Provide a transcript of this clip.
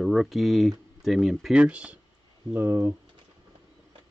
Rookie, Dameon Pierce. Low.